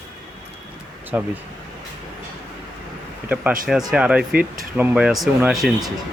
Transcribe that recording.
চাবি। এটা পাশে আছে 2.5 ফিট, লম্বায় আছে 79 ইঞ্চি।